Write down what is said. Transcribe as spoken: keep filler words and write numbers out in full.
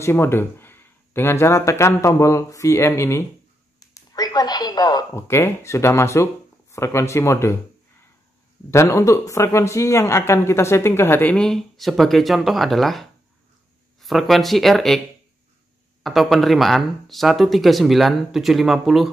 Mode dengan cara tekan tombol V M ini. Frequency mode. Oke, sudah masuk frekuensi mode. Dan untuk frekuensi yang akan kita setting ke H T ini sebagai contoh adalah frekuensi R X atau penerimaan seratus tiga puluh sembilan tujuh lima puluh.